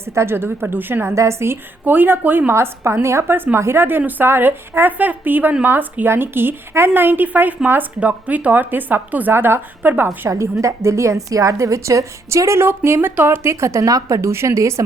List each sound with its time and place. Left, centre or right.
0.0 s a woman's voice: right
1.1 s a woman's voice: right
1.8 s a woman's voice: right
2.5 s a woman's voice: right
10.2 s a woman's voice: right